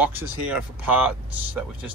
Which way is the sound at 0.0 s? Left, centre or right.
Centre.